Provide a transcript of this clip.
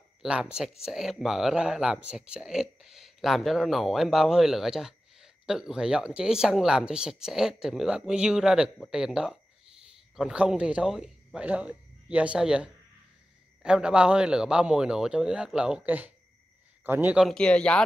Làm sạch sẽ, mở ra làm sạch sẽ, làm cho nó nổ, em bao hơi lửa cho. Tự phải dọn chế xăng làm cho sạch sẽ thì mấy bác mới dư ra được một tiền đó. Còn không thì thôi, vậy thôi. Giờ sao giờ? Em đã bao hơi lửa, bao mùi nổ cho mấy bác là ok. Còn như con kia giá.